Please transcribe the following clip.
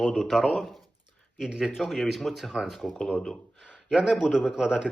Колоду Таро, і для цього я візьму циганську колоду. Я не буду викладати.